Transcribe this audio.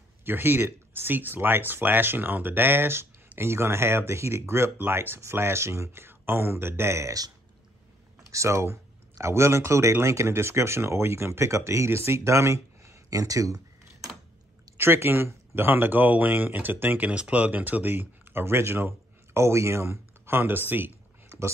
Your heated seats lights flashing on the dash, and you're going to have the heated grip lights flashing on the dash. So I will include a link in the description, or you can pick up the heated seat dummy into tricking the Honda Goldwing into thinking it's plugged into the original OEM Honda seat. But